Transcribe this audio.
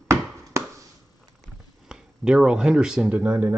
Darrell Henderson to 99.